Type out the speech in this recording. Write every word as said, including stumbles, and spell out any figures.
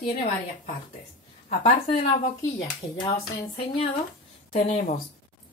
Tiene varias partes. Aparte de las boquillas que ya os he enseñado, tenemos